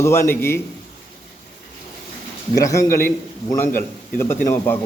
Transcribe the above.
பொதுவாக இன்றைக்கி கிரகங்களின் குணங்கள் இதை பற்றி நம்ம பார்க்க.